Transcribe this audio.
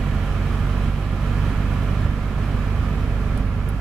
(no speech)